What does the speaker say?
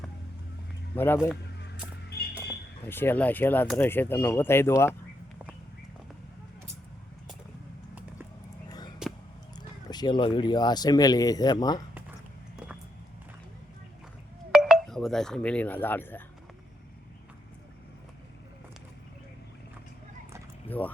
બરાબર. છેલ્લા છેલ્લા દ્રશ્ય તમને બતાવી દો. આ છેલ્લો વિડીયો આ સમેલી છે, એમાં આ બધા સમેલીના ઝાડ છે. જુઓ.